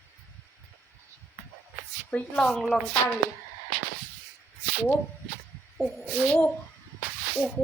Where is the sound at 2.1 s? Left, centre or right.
Left.